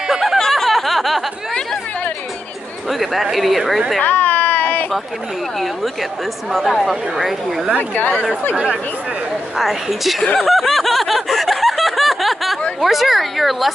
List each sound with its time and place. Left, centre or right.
0.1 s a sound: centre
0.4 s a sound: centre
2.9 s a woman's voice: centre
4.0 s a sound: left
6.5 s a woman's voice: centre
7.9 s speech: left
9.6 s a woman's voice: centre
10.4 s snicker: centre
12.8 s a woman's voice: centre